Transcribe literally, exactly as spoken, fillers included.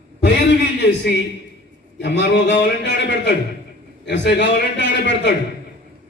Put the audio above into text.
పైరవీలు చేసి ఎంఆర్ఓ కావాలంటే ఆడే పెడతాడు, ఎస్ఐ కావాలంటే ఆడే పెడతాడు.